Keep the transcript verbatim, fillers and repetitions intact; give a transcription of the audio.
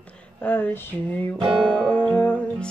As she walks.